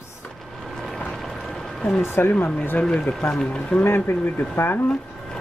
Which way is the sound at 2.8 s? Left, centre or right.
Centre.